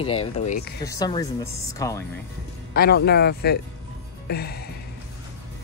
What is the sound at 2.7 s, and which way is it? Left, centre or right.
Speech, left.